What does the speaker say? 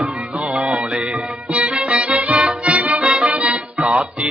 നോളെ.